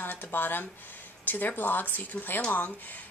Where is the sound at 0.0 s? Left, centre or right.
Left.